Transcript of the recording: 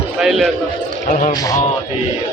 బయలుదేరుతాం. హర హర Mahadev.